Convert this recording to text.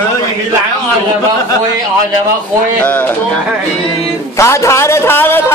มีหลังอ่อนอย่ามาคุยอ่อนอย่ามาคุย ท้าท้าได้ท้าได้。